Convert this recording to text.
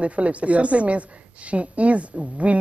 Phillips. It simply means she is really